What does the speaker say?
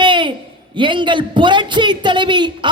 எங்கள் புரட்சி தலைவி.